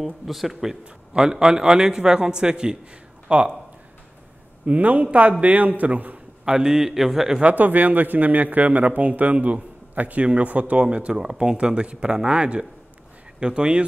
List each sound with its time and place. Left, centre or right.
0.0 s a man's voice: centre; by 3.5 s right
4.6 s speech: right
6.4 s a man's voice: centre
7.5 s a man's voice: right